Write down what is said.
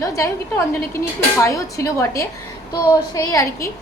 যাই হোক, একটু অঞ্জলিকে নিয়ে একটু ভয়ও ছিল বটে, তো সেই আর কি।